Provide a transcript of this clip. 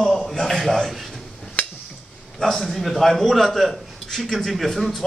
Ja, vielleicht. Lassen Sie mir 3 Monate, schicken Sie mir 25.